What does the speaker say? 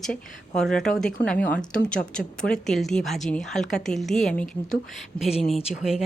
করলাটাও দেখুন আমি একদম চপচপ করে তেল দিয়ে ভাজিনি, হালকা তেল দিয়ে আমি কিন্তু ভেজে নিয়েছি, হয়ে গেছে।